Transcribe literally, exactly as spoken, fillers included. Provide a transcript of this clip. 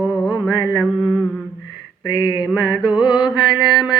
ಕೋಮಲಂ ಪ್ರೇಮದೋಹನಮ.